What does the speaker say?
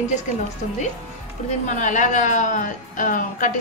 Inches కింద వస్తుంది. ఇప్పుడు దీన్ని మనం ఎలాగా కటింగ్